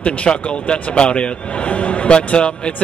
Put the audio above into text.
And chuckled. That's about it. But it's